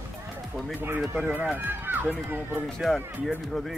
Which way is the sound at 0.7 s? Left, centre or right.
Right.